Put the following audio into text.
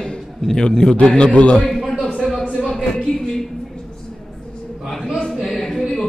Неудобно было.